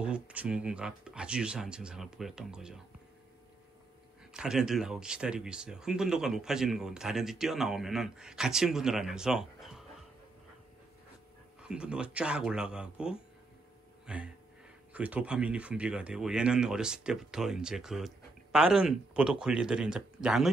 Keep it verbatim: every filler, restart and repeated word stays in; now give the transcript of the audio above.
호흡 증후군과 아주 유사한 증상을 보였던 거죠. 다른 애들 나오기 기다리고 있어요. 흥분도가 높아지는 거고 다른 애들이 뛰어나오면은 같이 흥분을 하면서 흥분도가 쫙 올라가고, 네, 그 도파민이 분비가 되고, 얘는 어렸을 때부터 이제 그 빠른 보더콜리들이 이제 양을